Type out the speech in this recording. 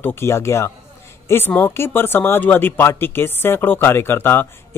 तो किया गया। इस मौके पर समाजवादी पार्टी के सैकड़ों कार्यकर्ता।